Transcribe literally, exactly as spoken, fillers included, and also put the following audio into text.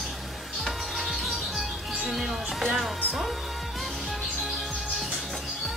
Je mélange bien l'ensemble.